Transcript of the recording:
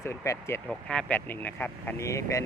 0876581 นะครับคันนี้เป็น